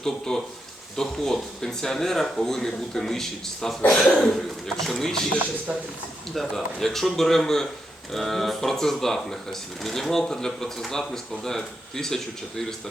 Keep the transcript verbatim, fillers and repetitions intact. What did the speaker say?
Тобто доход пенсіонера повинен бути нижче ста тридцяти гривень. Якщо нижче, Да. Да. Якщо беремо е, працездатних осіб, мінімалка для працездатних складає тисячу чотириста.